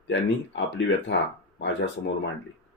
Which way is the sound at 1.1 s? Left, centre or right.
Left.